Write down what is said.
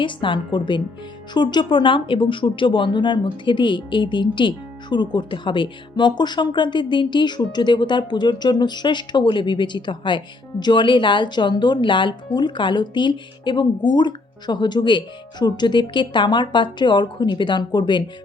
স্নান করবেন। সূর্য প্রণাম এবং সূর্য বন্দনার মধ্যে দিয়ে এই দিনটি শুরু করতে হবে। মকর সংক্রান্তির দিনটি সূর্য দেবতার পুজোর জন্য শ্রেষ্ঠ বলে বিবেচিত হয়। জলে লাল চন্দন, লাল ফুল, কালো তিল এবং গুড় সহযোগে সূর্যদেবকে তামার পাত্রে অর্ঘ্য নিবেদন করবেন।